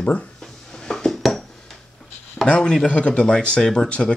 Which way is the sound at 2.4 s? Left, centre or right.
Left.